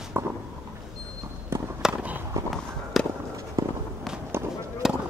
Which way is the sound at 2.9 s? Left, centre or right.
Centre.